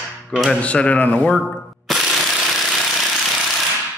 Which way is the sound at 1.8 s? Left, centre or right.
Centre.